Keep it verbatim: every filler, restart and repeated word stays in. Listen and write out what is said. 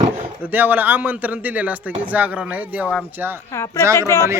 तर देवाला आमंत्रण दिलेलं असतं की जागरण आहे, देव आमच्या हा, प्रत्येक जागरणाला.